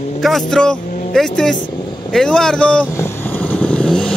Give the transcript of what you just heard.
Castro, este es Eduardo.